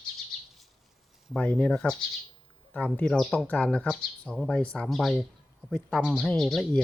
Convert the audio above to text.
ใบนี้นะครับ ตามที่เราต้องการนะครับ2ใบ3ใบเอาไปตำให้ละเอียด